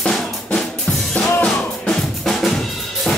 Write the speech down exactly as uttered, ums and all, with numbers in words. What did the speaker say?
(no speech)